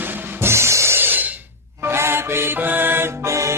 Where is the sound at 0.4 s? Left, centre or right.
Right.